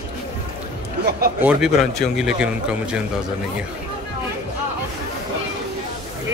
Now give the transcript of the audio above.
और भी ब्रांचें होंगी लेकिन उनका मुझे अंदाज़ा नहीं है।